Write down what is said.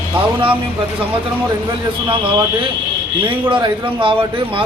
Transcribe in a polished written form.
కావున మేము ప్రతి సంవత్సరము రెన్యువల్ చేస్తున్నాం కాబట్టి మేము కూడా రైతులం కాబట్టి మా.